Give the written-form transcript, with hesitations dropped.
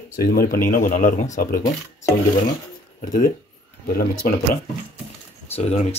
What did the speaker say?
So இது மாதிரி பண்ணிங்கன்னா கொஞ்சம் நல்லாயிருக்கும் சாப்பிட்றதுக்கும். ஸோ இங்கே பாருங்கள், அடுத்தது இப்போ எல்லாம் மிக்ஸ் பண்ண போகிறேன். ஸோ இதோட மிக்ஸ்.